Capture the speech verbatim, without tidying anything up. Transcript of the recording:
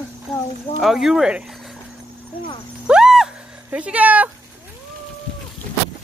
Are you ready? Yeah. Woo! Here she go.